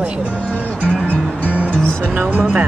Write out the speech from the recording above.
Sonoma.